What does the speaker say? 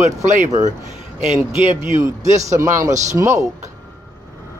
Flavor and give you this amount of smoke.